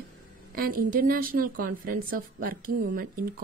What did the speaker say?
An International Conference of Working Women in